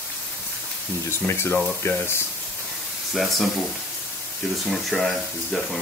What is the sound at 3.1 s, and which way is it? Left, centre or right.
Speech, centre.